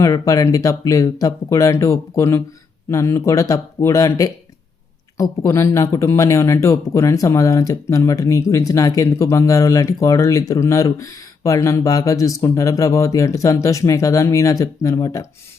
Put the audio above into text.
పడండి, తప్పులేదు. తప్పు కూడా అంటే ఒప్పుకోను, నన్ను కూడా తప్పు కూడా అంటే ఒప్పుకోనని, నా కుటుంబాన్ని ఏమనంటే ఒప్పుకోనని సమాధానం చెప్తుంది అనమాట. నీ గురించి నాకెందుకు, బంగారం లాంటి కోడళ్ళు ఇద్దరు ఉన్నారు, వాళ్ళు నన్ను బాగా చూసుకుంటున్నారు ప్రభావతి అంటూ సంతోషమే కదా అని మీనా చెప్తుంది అనమాట.